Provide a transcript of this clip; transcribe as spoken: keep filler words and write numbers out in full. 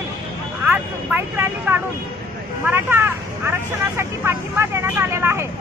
आज bike rally काढून मराठा आरक्षणासाठी पाठिंबा देण्यात आलेला आहे.